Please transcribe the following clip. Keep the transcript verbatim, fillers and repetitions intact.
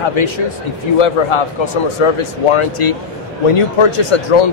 Have issues, if you ever have customer service, warranty, when you purchase a drone.